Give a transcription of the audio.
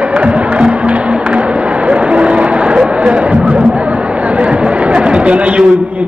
Cho nó vui.